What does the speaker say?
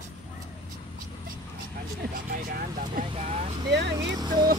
Kan jadi damai kan, damai kan. Dia gitu.